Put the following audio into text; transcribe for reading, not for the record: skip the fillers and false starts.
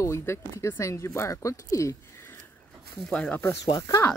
Doida que fica saindo de barco aqui. Vai lá pra sua casa.